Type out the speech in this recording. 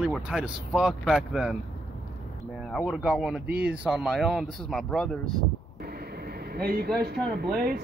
They were tight as fuck back then. Man, I would have got one of these on my own. This is my brother's. Hey, you guys trying to blaze?